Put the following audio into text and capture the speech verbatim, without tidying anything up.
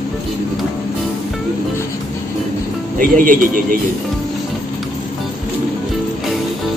এই যে এই যে এই যে এই যে।